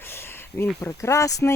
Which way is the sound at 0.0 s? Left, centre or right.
Left.